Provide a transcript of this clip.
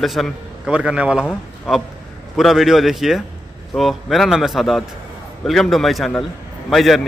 Station cover करने वाला हूँ, आप पूरा वीडियो देखिए। तो मेरा नाम है Sadat, welcome to my channel my journey.